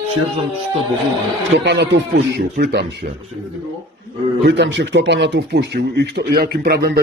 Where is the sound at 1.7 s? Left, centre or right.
Right.